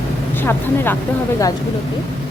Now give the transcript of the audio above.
সাবধানে রাখতে হবে গাছগুলোকে।